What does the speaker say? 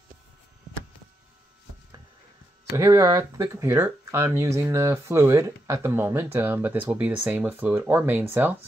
So here we are at the computer. I'm using Fluidd at the moment, but this will be the same with Fluidd or Mainsail.